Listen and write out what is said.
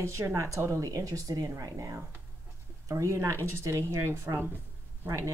That you're not totally interested in right now, or you're not interested in hearing from right now.